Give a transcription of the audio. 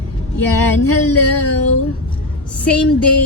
Yan, hello. Same day.